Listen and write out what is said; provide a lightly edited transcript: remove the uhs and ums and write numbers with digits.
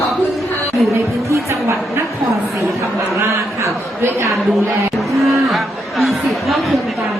อยู่ในพื้นที่จังหวัดนครศรีธรรมราชค่ะ ด้วยการดูแลค่ามีสิทธิ์เท่าเทียมกัน